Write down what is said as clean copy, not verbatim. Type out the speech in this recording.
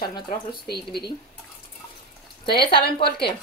Nuestro arrocito. ¿Ustedes saben por qué?